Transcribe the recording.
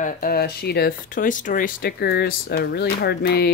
A sheet of Toy Story stickers, really hard made.